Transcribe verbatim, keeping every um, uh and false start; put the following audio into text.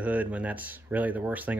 Hood when that's really the worst thing.